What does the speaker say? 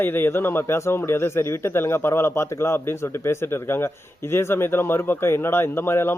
இதை எதுவும் நம்ம பேசவும் முடியாது, சரி விட்டு தள்ளுங்க பரவாயில்ல பாத்துக்கலாம் அப்படின்னு சொல்லிட்டு பேசிட்டு இருக்காங்க. இதே சமயத்துல மறுபக்கம் என்னடா இந்த மாதிரி எல்லாம்.